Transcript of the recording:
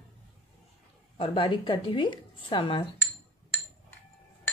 और बारीक काटी हुई सांभर।